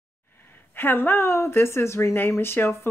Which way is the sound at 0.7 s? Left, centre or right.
Left.